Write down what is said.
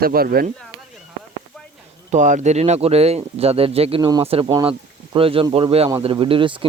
পারবেন। তো আর দেরি না করে যাদের যে কোনো মাছের পোনা প্রয়োজন পড়বে, আমাদের ভিডিওর স্ক্রিন।